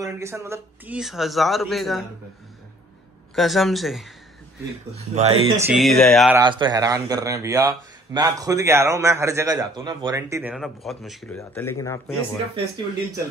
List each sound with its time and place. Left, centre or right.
0.0 s a man's voice: centre
3.3 s a man's voice: centre
5.1 s speech: centre
5.6 s speech: centre